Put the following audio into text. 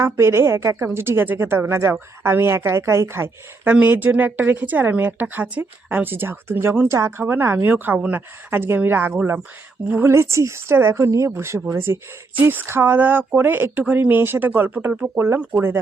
পেরে একা একা আমি বলছি, ঠিক আছে খেতে হবে না, যাও, আমি একা একাই খাই। তা মেয়ের জন্য একটা রেখেছি আর আমি একটা খাচ্ছি। আমি বলছি যাও, তুমি যখন চা খাবো না আমিও খাবো না, আজকে আমি রাগ হলাম বলে চিপসটা দেখো নিয়ে বসে পড়েছি। চিপস খাওয়া দাওয়া করে একটুখানি মেয়ের সাথে গল্প টল্প করলাম, করে।